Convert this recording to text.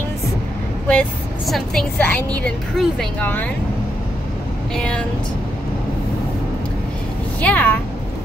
With some things that I need improving on. And yeah.